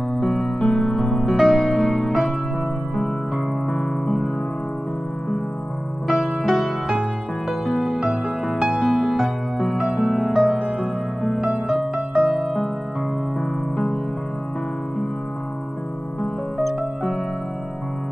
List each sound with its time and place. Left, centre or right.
0.6 s music: centre
3.7 s music: centre
6.0 s music: centre
7.4 s music: centre
10.2 s music: centre
11.5 s music: centre
16.5 s music: centre